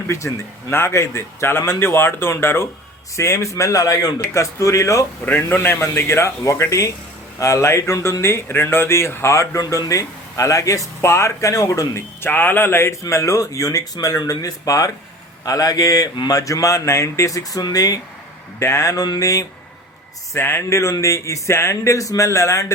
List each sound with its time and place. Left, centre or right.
0.1 s speech: left
12.2 s speech: left
18.6 s speech: left
19.0 s speech: left
20.3 s speech: left